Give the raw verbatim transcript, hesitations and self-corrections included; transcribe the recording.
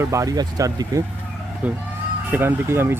বাড়ি আছে চারদিকে, তো সেখান থেকেই আমি।